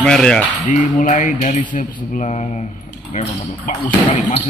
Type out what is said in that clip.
Ya. Dimulai dari sebelah bagus sekali masih.